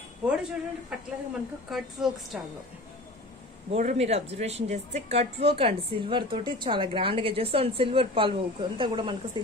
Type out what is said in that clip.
Border చూడండి, పర్టికులర్గా మనకు కట్ వర్క్ స్టైల్లో బోర్డర్ మీరు అబ్జర్వేషన్ చేస్తే cut work and silver తోటి చాలా గ్రాండ్గా చేస్తూ and silver Paul work అంతా కూడా మనకు.